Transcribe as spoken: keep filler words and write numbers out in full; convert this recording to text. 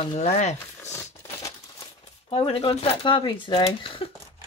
Left. I wouldn't have gone to that car boot today.